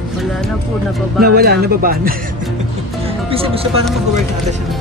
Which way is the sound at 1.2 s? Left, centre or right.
Right.